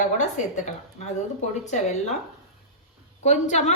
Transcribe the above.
கூட சேர்த்துக்கலாம். அது வந்து பொடிச்ச வெல்லம் கொஞ்சமாக.